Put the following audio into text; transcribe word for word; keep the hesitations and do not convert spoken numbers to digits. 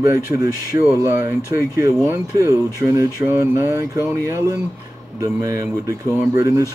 Back to the shoreline. Take care. One pill, Trinitron nine, Coney Allen, the man with the cornbread in his